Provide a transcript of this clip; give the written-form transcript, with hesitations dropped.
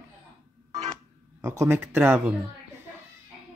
Olha como é que trava, mano.